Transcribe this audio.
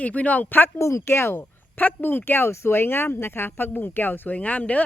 อีกพี่น้องผักบุ้งแก้วผักบุ้งแก้วสวยงามนะคะผักบุ้งแก้วสวยงามเด้อ